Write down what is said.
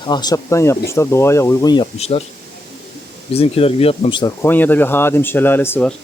Ahşaptan yapmışlar. Doğaya uygun yapmışlar. Bizimkiler gibi yapmamışlar. Konya'da bir Hadim Şelalesi var.